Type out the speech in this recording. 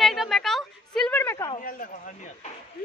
একটা macaw, silver macaw.